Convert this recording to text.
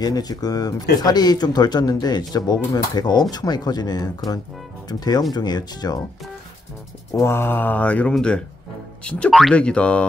얘는 지금 살이 좀 덜 쪘는데 진짜 먹으면 배가 엄청 많이 커지는 그런 좀 대형종의 여치죠. 와, 여러분들 진짜 블랙이다.